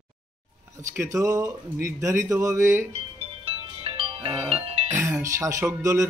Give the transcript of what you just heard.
আজকে তো নির্ধারিতভাবে শাসক দলের।